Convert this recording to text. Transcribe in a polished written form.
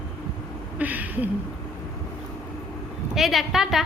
এই দেখ, টাটা।